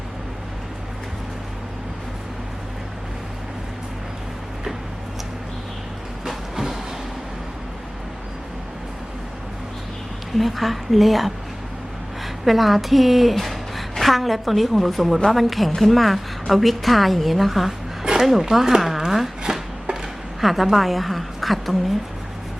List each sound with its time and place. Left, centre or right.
6.2 s vehicle: centre
10.3 s a woman's voice: centre
18.0 s a sound: centre
18.3 s speech: centre
20.4 s a woman's voice: centre